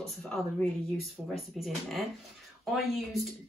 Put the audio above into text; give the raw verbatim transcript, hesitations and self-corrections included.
Lots of other really useful recipes in there. I used